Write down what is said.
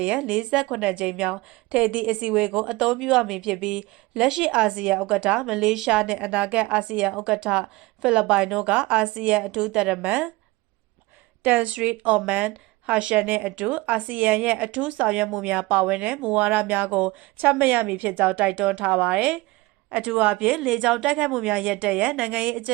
ယံ47ကြိမ်မြောက်ထိပ်သီးအစည်းအဝေးကိုအသုံးပြုရမည်ဖြစ်ပြီးလက်ရှိအာဆီယံဥက္ကဋ္ဌမလေးရှားနှင့်အနာဂတ်အာဆီယံဥက္ကဋ္ဌဖိလစ်ပိုင်တို့ကအာဆီယံအထူးသံတမန်တန်စရီအော်မန်ဟာရှန်နှင့်အတူအာဆီယံရဲ့အထူးဆောင်ရွက်မှုများပါဝင်တဲ့မူဝါဒများကိုချမှတ်ရမည်ဖြစ်ကြောင်းတိုက်တွန်းထားပါတယ်။အထူးအားဖြင့်လေကြောင်းတိုက်ခိုက်မှုများရပ်တန့်ရန်နိုင်ငံရေးအကျ